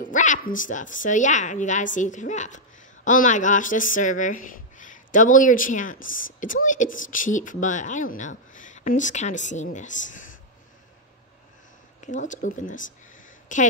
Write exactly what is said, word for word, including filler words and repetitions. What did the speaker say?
Rap and stuff. So yeah, you guys see you can rap. Oh my gosh, this server. Double your chance. It's only, it's cheap, but I don't know. I'm just kind of seeing this. Okay, let's open this. Okay.